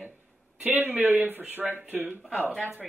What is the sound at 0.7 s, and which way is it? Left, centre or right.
Speech, right.